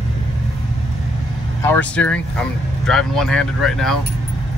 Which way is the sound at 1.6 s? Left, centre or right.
Centre.